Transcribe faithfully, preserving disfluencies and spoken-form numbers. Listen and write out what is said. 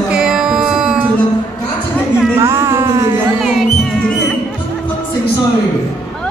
You. 簡直係完美，佢哋有龍騰喜慶，繽紛盛歲。